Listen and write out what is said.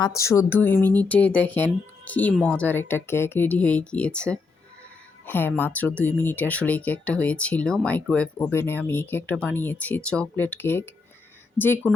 মাত্র 2 মিনিটে দেখেন কি মজার একটা কেক রেডি হয়ে গিয়েছে। হ্যাঁ, মাত্র 2 মিনিটে আসলে এই কেকটা হয়েছিল। মাইক্রোওয়েভ ওভেনে আমি এই কেকটা বানিয়েছি, চকলেট কেক। যে কোনো।